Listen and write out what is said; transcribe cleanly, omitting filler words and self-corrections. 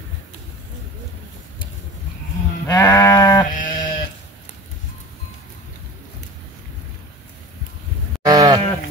(no speech)